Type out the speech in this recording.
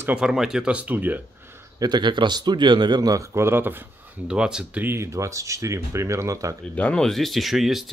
Формате это студия. Это как раз студия, наверное, квадратов 23-24, примерно так. Да, но здесь еще есть.